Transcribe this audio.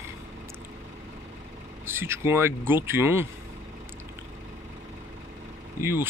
Всичко най-готино. И